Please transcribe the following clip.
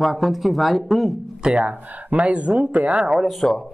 Quanto que vale 1 TA? Mais 1 TA, olha só.